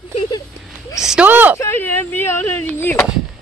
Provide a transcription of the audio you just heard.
Stop! Trying to end me out of you.